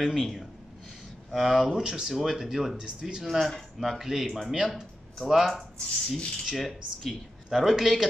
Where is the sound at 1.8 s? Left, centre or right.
Centre.